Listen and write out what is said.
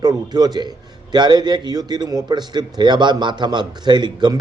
ઉઠ્યો છે, ત્યારે જ એક યુવતીનું મોપેડ સ્લીપ થયા બાદ માથામાં થયેલી ગંભીર.